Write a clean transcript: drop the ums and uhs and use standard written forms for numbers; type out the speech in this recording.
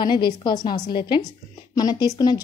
అనేది వేసుకోవాల్సిన అవసరం లేదు ఫ్రెండ్స్. మనం తీసుకున్న